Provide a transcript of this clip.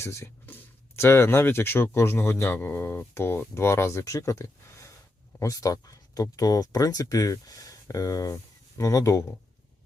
Місяці. Це навіть якщо кожного дня по два рази пшикати. Ось так. Тобто, в принципі, ну, надовго.